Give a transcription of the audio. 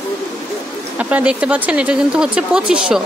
আপনারা দেখতে পাচ্ছেন এটা কিন্তু হচ্ছে 2500।